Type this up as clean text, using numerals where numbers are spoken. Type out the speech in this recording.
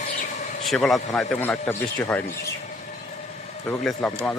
শিবালয় থানায় তেমন একটা বৃষ্টি হয়নি। রফিকুল ইসলাম, তোমার।